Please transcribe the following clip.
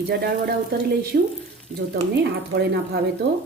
બીજા દાળવડા ઉતારી લઈશું. જો તમને હાથ વડે ના ફાવે તો.